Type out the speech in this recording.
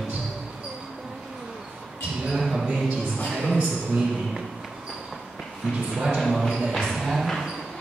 Tulilala kwa benches karibu siku 4, nikifuata mawaidha ya Sara.